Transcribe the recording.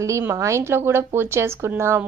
మా ఇంట్లో కూడా పూజ చేసుకున్నాం.